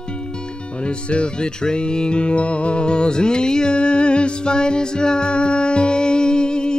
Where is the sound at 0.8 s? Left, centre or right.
Left.